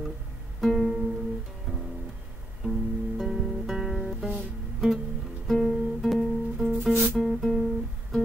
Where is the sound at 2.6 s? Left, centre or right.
Centre.